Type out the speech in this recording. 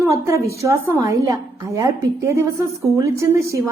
അത്ര വിശ്വാസമായില്ല. അയാൾ പിറ്റേ ദിവസം സ്കൂളിൽ ചെന്ന്.